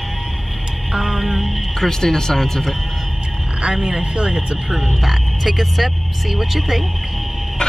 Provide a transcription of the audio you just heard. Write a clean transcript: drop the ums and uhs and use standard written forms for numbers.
Christina Scientific. I mean, I feel like it's a proven fact. Take a sip, see what you think.